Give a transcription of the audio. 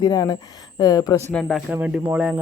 എന്തിനാണ് പ്രശ്നം ഉണ്ടാക്കാൻ വേണ്ടി മോളെ?